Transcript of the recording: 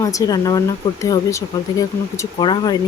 আছে, রান্নাবান্না করতে হবে। সকাল থেকে এখনও কিছু করা হয়নি।